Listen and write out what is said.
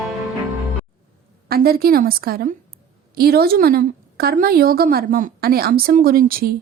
అందరికీ నమస్కారం. ఈరోజు మనం కర్మయోగ మర్మం అనే అంశం గురించి.